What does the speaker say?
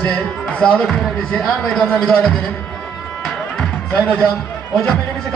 Sağlık görevlisi er meydanına müdahale edelim. Sayın hocam, hocam elimizi